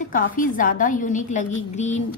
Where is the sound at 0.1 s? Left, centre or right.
Left.